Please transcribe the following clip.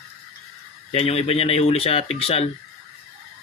Yan yung iba niya naihuli sa Tigsal.